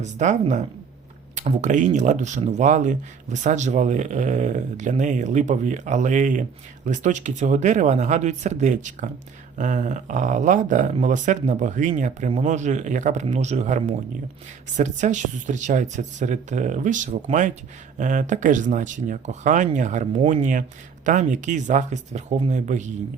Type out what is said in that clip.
Здавна в Україні ладу шанували, висаджували для неї липові алеї. Листочки цього дерева нагадують сердечка, а лада – милосердна богиня, яка примножує гармонію. Серця, що зустрічаються серед вишивок, мають таке ж значення – кохання, гармонія та м'який захист верховної богині.